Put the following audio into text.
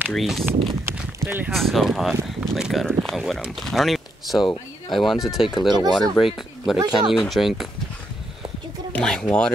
Degrees. Really hot. So hot. Like, I don't know what I don't even. So I wanted to take a little water break, but I can't even drink my water.